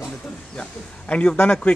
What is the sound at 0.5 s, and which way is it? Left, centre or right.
A man's voice, left.